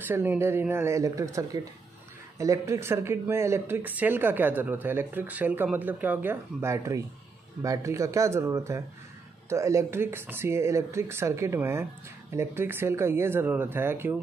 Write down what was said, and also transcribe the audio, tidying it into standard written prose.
Cell needed in electric circuit. Electric circuit में electric cell का क्या ज़रूरत है? इलेक्ट्रिक सेल का मतलब क्या हो गया? बैटरी। बैटरी का क्या ज़रूरत है? तो इलेक्ट्रिक सर्किट में इलेक्ट्रिक सेल का ये ज़रूरत है, क्यों?